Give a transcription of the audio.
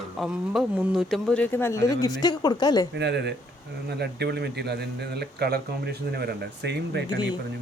350 രൂപയ്ക്ക് നല്ലൊരു ഗിഫ്റ്റ് ഒക്കെ കൊടുക്കാല്ലേ? പിന്നെ അതെ, നല്ല അടിപൊളി മെറ്റീരിയൽ. അതിന്റെ നല്ല കളർ കോമ്പിനേഷൻ തന്നെ വരണ്ട. സെയിം റേറ്റ് ആണ് ഈ പറഞ്ഞ.